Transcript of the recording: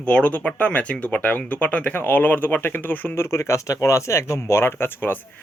বড় দোপাট্টা, ম্যাচিং দোপাট্টা। এবং দোপাট্টা দেখেন অল ওভার দোপাট্টা কিন্তু খুব সুন্দর করে কাজটা করা আছে, একদম বরাট কাজ করা আছে।